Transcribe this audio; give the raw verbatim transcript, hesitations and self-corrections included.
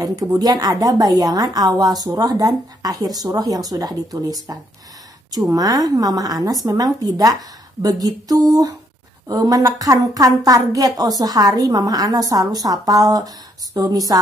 Dan kemudian ada bayangan awal surah dan akhir surah yang sudah dituliskan. Cuma Mamah Anas memang tidak begitu menekankan target, oh sehari Mamah Anas selalu hafal misal.